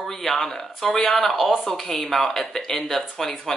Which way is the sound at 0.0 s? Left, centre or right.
Centre.